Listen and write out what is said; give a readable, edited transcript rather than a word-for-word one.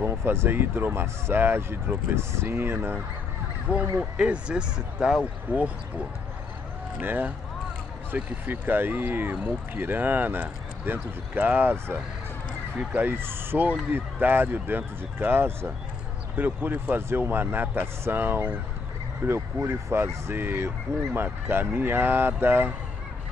Vamos fazer hidromassagem, hidropiscina. Vamos exercitar o corpo, né? Você que fica aí muquirana dentro de casa, fica aí solitário dentro de casa, procure fazer uma natação, procure fazer uma caminhada.